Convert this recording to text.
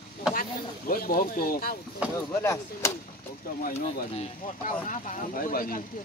เบิดบ่หกตัว เออ เบิดแล้ว ของเจ้าใหม่เนาะบัดนี้ ไปบัดนี้